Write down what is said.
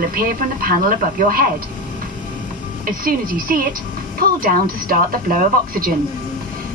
Appear from the panel above your head. As soon as you see it, pull down to start the flow of oxygen.